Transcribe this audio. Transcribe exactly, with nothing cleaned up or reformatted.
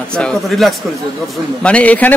কত রিল্যাক্স করেছে, কত সুন্দর। মানে এখানে।